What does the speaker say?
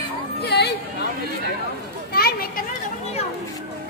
Gì? Đây mày canh nó.